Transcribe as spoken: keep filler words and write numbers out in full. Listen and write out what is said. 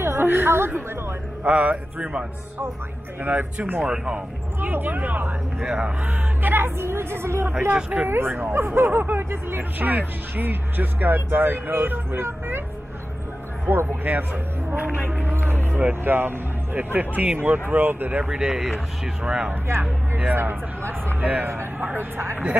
How old's the little one? Uh, three months. Oh my goodness. And I have two more at home. You do not. Yeah. Can I see you just a little I just couldn't bring all four. Just a little And she, she just got diagnosed with horrible cancer. Oh my god. But um, at fifteen, we're thrilled that every day is she's around. Yeah. You're just Yeah. like, it's a blessing. Yeah. Borrowed time.